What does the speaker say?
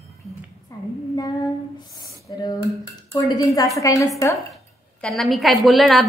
साडींना. तर फोंडेजींचं असं काही नसतं, त्यांना मी काय बोललं ना.